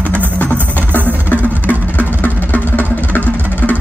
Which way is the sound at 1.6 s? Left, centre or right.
Left.